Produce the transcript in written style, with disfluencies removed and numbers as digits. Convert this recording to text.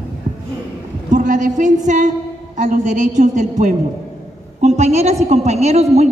Por la defensa a los derechos del pueblo. Compañeras y compañeros, muy